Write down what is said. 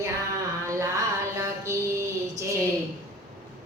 લાલ કી જય.